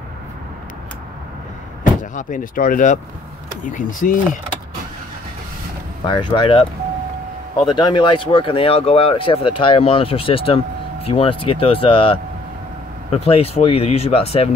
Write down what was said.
As I hop in to start it up, you can see fires right up. All the dummy lights work and they all go out except for the tire monitor system. If you want us to get those replaced for you, they're usually about 70